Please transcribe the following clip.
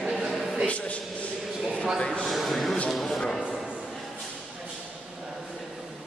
Obsession of the painter to use the.